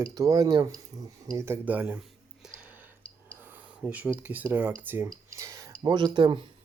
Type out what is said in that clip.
Диктування і так далі. І швидкість реакції. Можете.